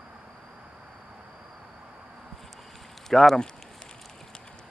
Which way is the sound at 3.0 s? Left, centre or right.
Centre.